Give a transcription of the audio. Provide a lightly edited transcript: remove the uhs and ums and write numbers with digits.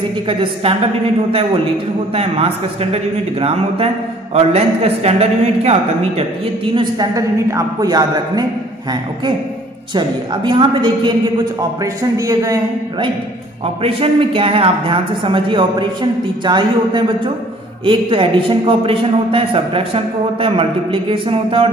का जो standard unit होता है वो लीटर होता है, मास का standard unit gram होता है और लेंथ का स्टैंडर्ड यूनिट क्या होता है, मीटर। ये तीनों स्टैंडर्ड यूनिट आपको याद रखने हैं। ओके, चलिए अब यहाँ पे देखिए इनके कुछ ऑपरेशन दिए गए हैं, राइट। ऑपरेशन में क्या है आप ध्यान से समझिए। ऑपरेशन तीन चार ही होते हैं बच्चों। एक तो एडिशन का ऑपरेशन होता है, सब्ट्रैक्शन का होता है, मल्टीप्लिकेशन होता है और